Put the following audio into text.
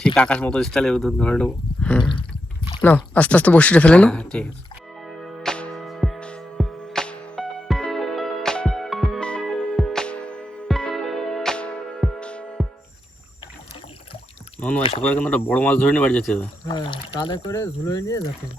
ঠিক আকাশ মতো স্টাইলে ধরে নেবো। না, আস্তে আস্তে বড়শিটা ফেলে নাও। হ্যাঁ, ঠিক আছে। মনে হয় সকালে কিন্তু একটা বড় মাছ ধরে নিয়ে বাড়ি যেতে হবে। হ্যাঁ, কাঁধে করে ঝুলোয় নিয়ে যাচ্ছে।